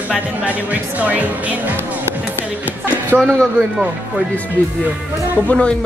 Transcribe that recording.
Bath and Body Works store in the Philippines. So, anong gagawin mo for this video? Pupunuin mo.